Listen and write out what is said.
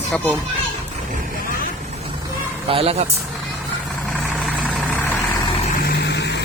ครับผม ไปแล้วครับ